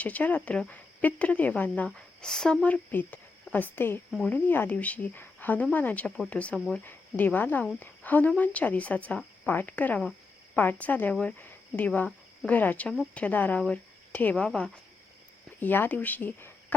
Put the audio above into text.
रात्र पितृदेवांना समर्पित असते, म्हणून या दिवशी हनुमानाच्या फोटोसमोर दिवा लावून हनुमान चालिसाचा पाठ करावा. पाठ झाल्यावर दिवा घराच्या मुख्य दारावर ठेवावा. या दिवशी.